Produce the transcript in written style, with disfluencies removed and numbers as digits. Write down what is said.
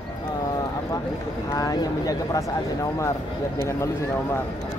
Hanya menjaga perasaan Sayyidina Umar biar jangan malu Sayyidina Umar.